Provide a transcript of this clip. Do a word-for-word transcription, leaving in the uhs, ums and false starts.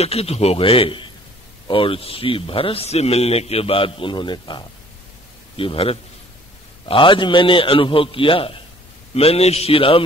चकित हो गए और श्री भरत से मिलने के बाद उन्होंने कहा कि भरत, आज मैंने अनुभव किया, मैंने श्री राम।